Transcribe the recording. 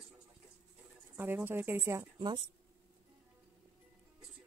A ver, vamos a ver qué dice más.